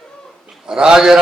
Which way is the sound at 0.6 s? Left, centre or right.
Centre.